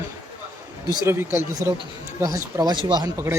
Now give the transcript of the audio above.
दुसरं व्हेकल, दुसरं प्रवासी वाहन पकडायचं.